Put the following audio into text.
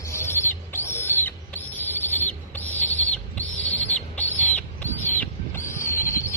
(no speech)